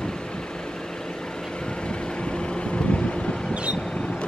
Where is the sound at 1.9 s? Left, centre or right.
Left.